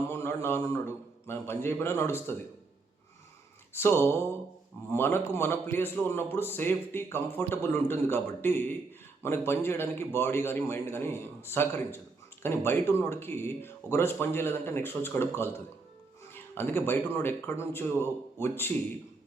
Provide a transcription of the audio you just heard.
అమ్మ ఉన్నాడు, నాన్నున్నాడు, మనం పని చేయకపోయినా నడుస్తుంది. సో మనకు మన ప్లేస్లో ఉన్నప్పుడు సేఫ్టీ, కంఫర్టబుల్ ఉంటుంది కాబట్టి మనకు పని చేయడానికి బాడీ కానీ మైండ్ కానీ సహకరించదు. కానీ బయట ఉన్నోడికి ఒకరోజు పని చేయలేదంటే నెక్స్ట్ రోజు కడుపు కాలుతుంది. అందుకే బయట ఉన్నోడు ఎక్కడి నుంచో వచ్చి.